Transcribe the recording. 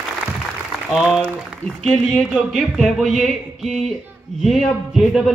और इसके लिए जो गिफ्ट है वो ये कि ये अब JEE।